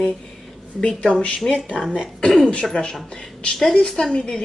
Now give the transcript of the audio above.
Bitą śmietanę, przepraszam, 400 ml.